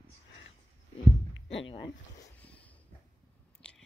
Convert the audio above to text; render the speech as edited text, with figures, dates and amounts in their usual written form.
Anyway.